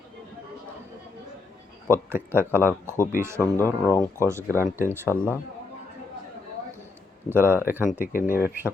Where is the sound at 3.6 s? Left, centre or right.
Centre.